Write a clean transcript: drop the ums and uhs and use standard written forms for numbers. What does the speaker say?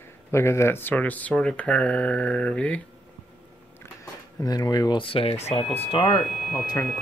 Look at that, sort of curvy. And then we will say cycle start. I'll turn the